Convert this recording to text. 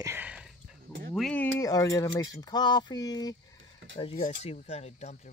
We are going to make some coffee. As you guys see, we kind of dumped